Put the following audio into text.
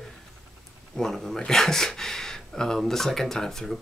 One of them, I guess, the second time through.